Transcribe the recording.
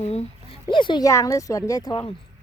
มีสุอย่างเลยสวนยายทอง